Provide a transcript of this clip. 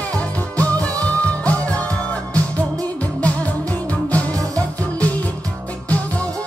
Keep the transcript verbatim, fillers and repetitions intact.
Hold on, hold on, don't leave me now. Don't leave me now. Let you leave because I